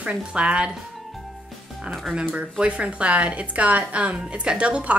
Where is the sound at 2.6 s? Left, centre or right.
Right.